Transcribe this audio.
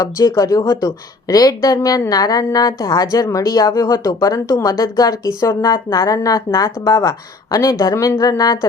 કબજે કર્યો હતો. રેડ દરમિયાન નારાયણનાથ હાજર મળી આવ્યો હતો, પરંતુ મદદગાર કિશોરનાથ નારાયણનાથ નાથ બાવા અને ધર્મેન્દ્રનાથ.